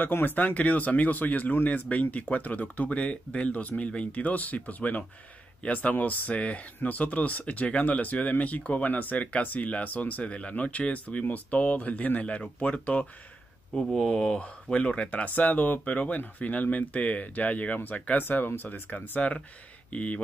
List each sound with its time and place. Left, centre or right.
0.0 s speech: left
13.7 s speech: centre; by 20.2 s left